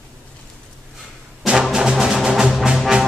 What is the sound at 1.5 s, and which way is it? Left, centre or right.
Music, centre.